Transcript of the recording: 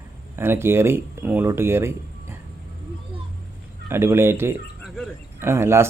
അങ്ങനെ കയറി മുകളിലോട്ട് കയറി അടിപൊളിയായിട്ട് ലാസ്റ്റ്.